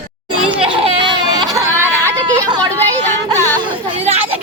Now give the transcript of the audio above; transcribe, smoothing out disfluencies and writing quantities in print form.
రాజకీయం గొడవే ఇదంతా.